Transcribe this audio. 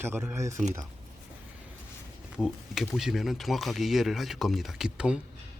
부착을 하였습니다. 이렇게 보시면은 정확하게 이해를 하실 겁니다. 기통,